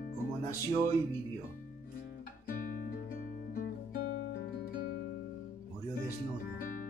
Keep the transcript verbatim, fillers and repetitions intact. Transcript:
Como nació y vivió. Murió desnudo.